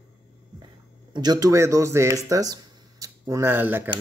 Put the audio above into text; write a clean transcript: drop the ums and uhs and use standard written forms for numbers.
Yo tuve dos de estas. Una la cambié.